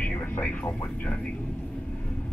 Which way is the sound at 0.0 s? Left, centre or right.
Left.